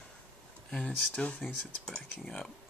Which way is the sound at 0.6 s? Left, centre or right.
Centre.